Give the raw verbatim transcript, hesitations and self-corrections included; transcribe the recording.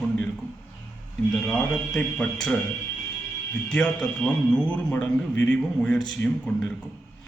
கொண்டிருக்கும். இந்த ராகத்தைப் பற்ற வித்யா தத்துவம் நூறு மடங்கு விரிவும் முயற்சியும் கொண்டிருக்கும்.